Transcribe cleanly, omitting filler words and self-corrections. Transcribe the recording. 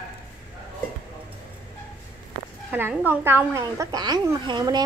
Hình ảnh con công hàng tất cả, nhưng mà hàng bên em.